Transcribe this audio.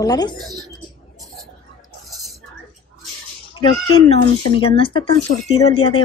Creo que no, mis amigas, no está tan surtido el día de